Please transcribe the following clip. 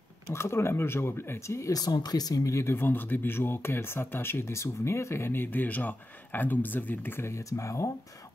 نقدروا نعملوا الجواب الآتي: Ils sont tristes et humiliés de vendre des bijoux auxquels s'attachaient des souvenirs، يعني déjà عندهم بزاف ديال الذكريات معاهم.